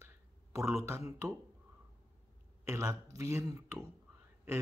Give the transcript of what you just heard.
Por lo tanto, el Adviento.